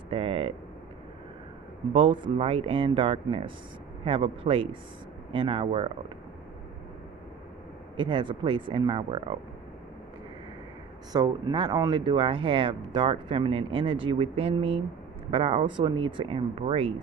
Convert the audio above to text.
That both light and darkness have a place in our world. It has a place in my world. So not only do I have dark feminine energy within me, but I also need to embrace